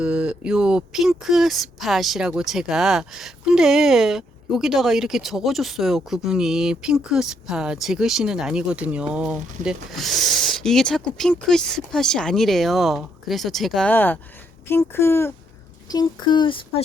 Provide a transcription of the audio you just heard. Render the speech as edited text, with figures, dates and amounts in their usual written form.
요 Pink Spot이라고 제가 근데 여기다가 이렇게 적어줬어요. 그분이 Pink Spot, 제 글씨는 아니거든요. 근데 이게 자꾸 Pink Spot이 아니래요. 그래서 제가 Pink Spot.